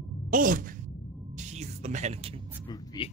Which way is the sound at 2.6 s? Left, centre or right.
Centre.